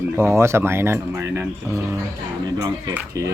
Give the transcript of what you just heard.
อ๋อสมัยนั้น สมัยนั้น อืม ในดวงเศรษฐี